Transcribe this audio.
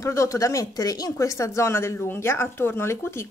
Prodotto da mettere in questa zona dell'unghia, attorno alle cuticole.